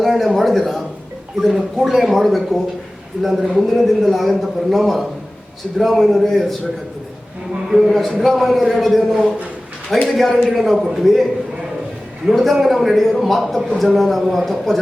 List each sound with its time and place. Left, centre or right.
0.0 s a man's voice: centre
7.7 s a man's voice: centre